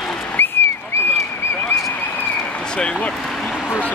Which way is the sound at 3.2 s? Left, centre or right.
Centre.